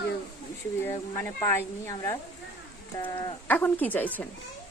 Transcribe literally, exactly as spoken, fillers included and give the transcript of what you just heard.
সুবিধা মানে পাইনি আমরা। তা এখন কি চাইছেন?